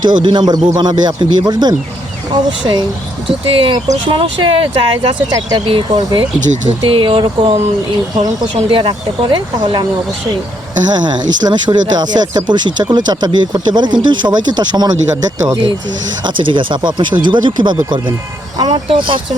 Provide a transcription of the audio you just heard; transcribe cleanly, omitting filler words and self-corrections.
দুই নম্বর বউ বানাবে, আপনি বিয়ে বসবেন? অবশ্যই, যদি পুরুষ মানুষের জায়েজ আছে চারটা বিয়ে করবে, জি। যদি ওরকম ভরণ পোষণ দিয়ে রাখতে পারে তাহলে আমি অবশ্যই। হ্যাঁ, ইসলামের শরীয়তে আছে একটা পুরুষ ইচ্ছা করলে চারটা বিয়ে করতে পারে, কিন্তু সবাইকে তার সমান অধিকার দেখতে হবে। জি। আচ্ছা ঠিক আছে আপু, আপনার সাথে যোগাযোগ কিভাবে করবেন? আমার তো পার্সোনাল।